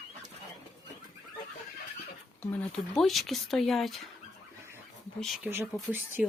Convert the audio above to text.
У мене тут бочки стоять. Бочки вже попустіли.